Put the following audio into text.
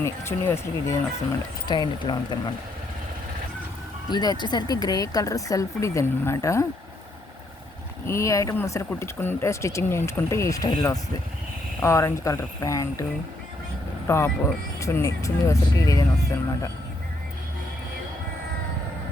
చున్నీ వచ్చేసరికి ఈ డిజైన్ వస్తుంది అనమాట. స్టైల్ ఇట్లా ఉంటుంది అనమాట. ఇది వచ్చేసరికి grey colour self design అనమాట. ఈ ఐటమ్ ఒకసారి కుట్టించుకుంటే, స్టిచ్చింగ్ చేయించుకుంటే ఈ స్టైల్లో వస్తుంది. Orange colour pant, top, చున్నీ వచ్చేసరికి ఈ డిజైన్ వస్తుంది అనమాట.